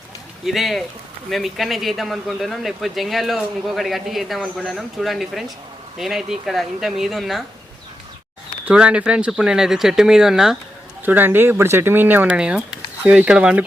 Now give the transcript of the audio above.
ఇదే మేము ఇక్కడనే చేద్దాం అనుకుంటున్నాం, లేకపోతే జంగాల్లో ఇంకొకటి కట్టి చేద్దాం అనుకుంటున్నాం. చూడండి ఫ్రెండ్స్, నేనైతే ఇక్కడ ఇంత మీద ఉన్నా. చూడండి ఫ్రెండ్స్, ఇప్పుడు నేనైతే చెట్టు మీద ఉన్నా. చూడండి, ఇప్పుడు చెట్టు మీదనే ఉన్నా నేను. ఇగో ఇక్కడ.